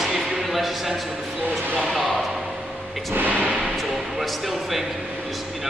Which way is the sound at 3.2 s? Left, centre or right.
Right.